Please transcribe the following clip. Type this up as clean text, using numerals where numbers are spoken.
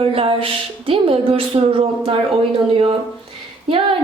Değil mi? Bir sürü rondlar oynanıyor. Yani.